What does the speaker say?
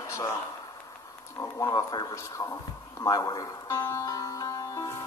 It's one of our favorites called My Way.